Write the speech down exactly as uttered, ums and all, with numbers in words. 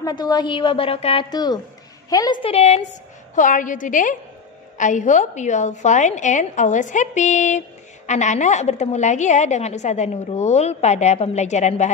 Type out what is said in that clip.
Warahmatullahi wabarakatuh. Hello students, how are you today? I hope you all fine and always happy. Anak-anak, bertemu lagi ya dengan Ustazah Nurul pada pembelajaran bahasa.